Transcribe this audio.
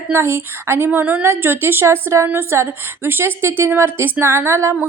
नाही आणि म्हणूनच ज्योतिषशास्त्रानुसार विशेष तिथींवरती स्नानाला.